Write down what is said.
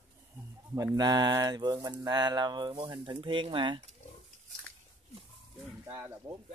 Mình là vườn mình là vườn mô hình Thuận Thiên mà. Chứ người ta là bốn.